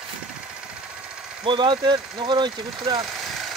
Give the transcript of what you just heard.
Mooi Wouter, nog een rondje, goed gedaan.